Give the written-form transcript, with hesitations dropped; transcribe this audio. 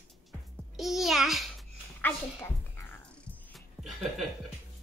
Yeah, I get that down.